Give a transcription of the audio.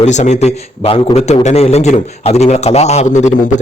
ജോലി സമയത്ത് ബാങ്ക് കൊടുത്ത ഉടനെ അല്ലെങ്കിലും അത് നിങ്ങൾ ഖളാ ആകുന്നതിന് മുമ്പ്.